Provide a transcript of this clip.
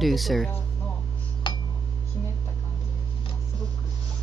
Producer. のこのひねった感じがすごく。